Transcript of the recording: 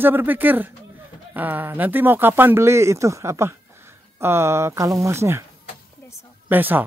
Bisa berpikir. Nah, nanti mau kapan beli itu apa? Kalung emasnya? Besok. Besok.